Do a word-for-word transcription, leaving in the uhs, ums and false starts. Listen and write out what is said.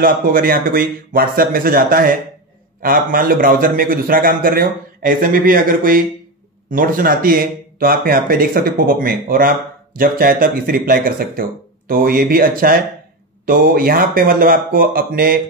लो आपको अगर यहाँ पे कोई व्हाट्सएप मैसेज आता है, आप मान लो ब्राउजर में कोई दूसरा काम कर रहे हो, ऐसे में भी अगर कोई नोटिफिकेशन आती है तो आप यहाँ पे देख सकते हो पॉपअप में, और आप जब चाहे तब इसे रिप्लाई कर सकते हो। तो ये भी अच्छा है। तो यहाँ पे मतलब आपको अपने।